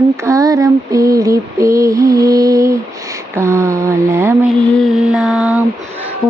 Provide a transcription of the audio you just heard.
கரம் பிடிப்பே காலமெல்லாம்.